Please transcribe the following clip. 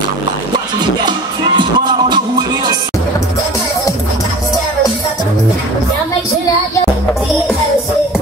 Watching me that, but I don't know who it is.